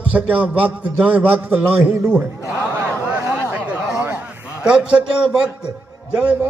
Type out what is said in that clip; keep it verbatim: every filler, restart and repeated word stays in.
सकियां वक्त जाए वक्त लाही लू है। कब सकियां वक्त जाए।